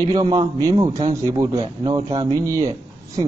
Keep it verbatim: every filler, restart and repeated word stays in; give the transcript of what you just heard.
နေပြည်တော်မှာမင်းမှုထမ်းစေဖို့အတွက်အနော်ရထာမင်းကြီးရဲ့ဆင့်